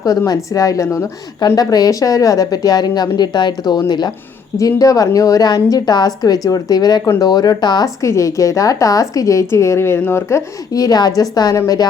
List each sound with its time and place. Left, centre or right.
0.3 s a woman's voice: left
1.5 s a woman's voice: left
4.5 s a woman's voice: left
8.0 s a woman's voice: left
10.7 s a woman's voice: left